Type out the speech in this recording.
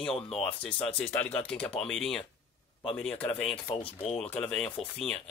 Onoff, vocês tá ligado quem que é Palmeirinha? Palmeirinha, aquela veinha que faz os bolos, aquela veinha fofinha.